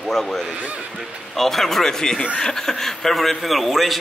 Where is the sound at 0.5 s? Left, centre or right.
Right.